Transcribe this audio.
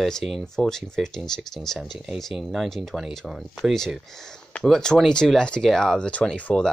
13, 14, 15, 16, 17, 18, 19, 20, 21, 22. We've got 22 left to get out of the 24 that